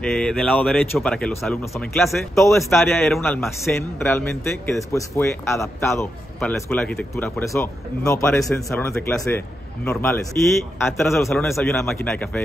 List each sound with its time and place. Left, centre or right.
0.0 s a man's voice: centre